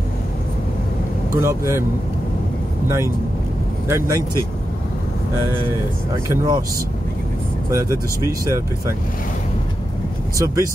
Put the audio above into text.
Going up the M90 at Kinross, when I did the speech therapy thing. So basically.